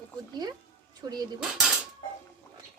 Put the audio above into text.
উপর দিয়ে ছড়িয়ে দিব।